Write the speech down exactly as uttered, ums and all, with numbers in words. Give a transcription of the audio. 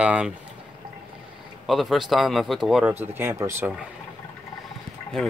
Um, well, the first time I've hooked the water up to the camper, so here we